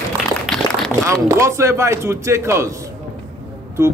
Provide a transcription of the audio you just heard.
And whatsoever it will take us to